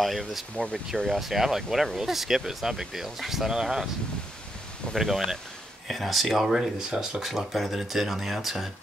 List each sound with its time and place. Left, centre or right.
0.0 s speech: centre
4.9 s speech: centre
7.2 s speech: centre